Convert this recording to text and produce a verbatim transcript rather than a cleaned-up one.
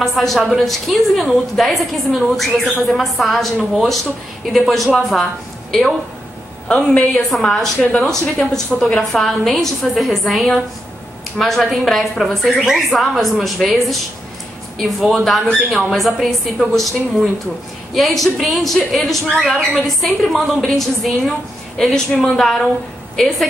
Massagear durante quinze minutos, dez a quinze minutos, você fazer massagem no rosto e depois lavar. Eu amei essa máscara, ainda não tive tempo de fotografar, nem de fazer resenha, mas vai ter em breve pra vocês. Eu vou usar mais umas vezes e vou dar a minha opinião, mas a princípio eu gostei muito. E aí de brinde, eles me mandaram, como eles sempre mandam um brindezinho, eles me mandaram esse